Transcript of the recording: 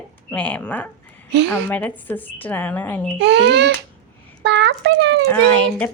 മേമ, അമ്മയുടെ സിസ്റ്ററാണ് അനീത്തി. ആ, എന്റെ.